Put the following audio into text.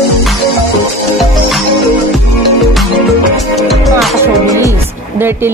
Mga ka-showbiz, Dirty.